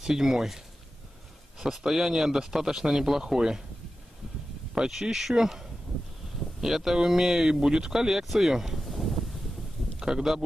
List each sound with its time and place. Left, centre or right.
0.0 s speech: centre
1.9 s speech: centre
4.7 s speech: centre
9.9 s speech: centre